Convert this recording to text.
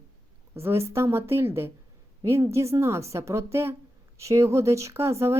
З листа Матильди він дізнався про те, що його дочка.